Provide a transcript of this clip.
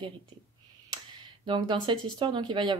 Vérité. Donc dans cette histoire, donc, il va y